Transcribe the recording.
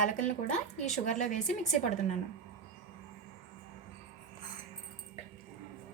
యాలకులను కూడా ఈ షుగర్లో వేసి మిక్సీ పడుతున్నాను.